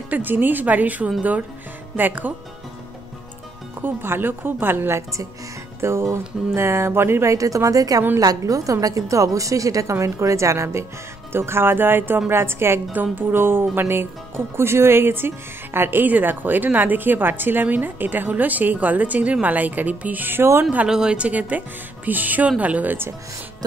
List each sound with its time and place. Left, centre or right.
0.1 s a woman's voice: right
3.8 s a woman's voice: right
7.3 s a woman's voice: right
12.9 s a woman's voice: right
20.9 s a woman's voice: centre